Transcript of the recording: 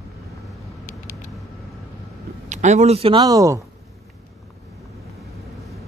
Ha evolucionado.